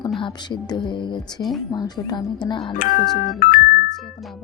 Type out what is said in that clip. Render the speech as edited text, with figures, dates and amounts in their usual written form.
এখন হাফ সিদ্ধ হয়ে গেছে মাংসটা। আমি এখানে আলু কুচিগুলো দিয়ে দিয়েছি। এখন আবার।